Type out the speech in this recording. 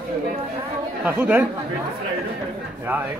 Gaat goed, hè? Ben je tevreden? Ja, ik.